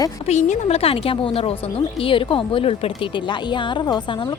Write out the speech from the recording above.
അപ്പോൾ ഇനി നമ്മൾ കാണിക്കാൻ പോകുന്ന റോസൊന്നും ഈ ഒരു കോമ്പോയിൽ ഉൾപ്പെടുത്തിയിട്ടില്ല. ഈ 6 റോസാണ് നമ്മൾ